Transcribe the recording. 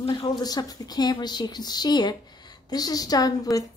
I'm going to hold this up to the camera so you can see it. This is done with